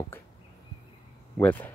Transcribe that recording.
With